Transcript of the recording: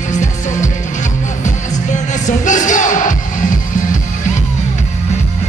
That's okay. I'm a fast learner, so let's go!